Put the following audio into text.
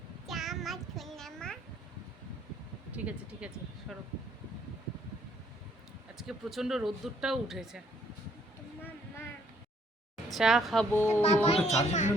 ঠিক আছে ঠিক আছে, সরো। আজকে প্রচণ্ড রোদ্দুরটাও উঠেছে। চা খাবো। চার্জে।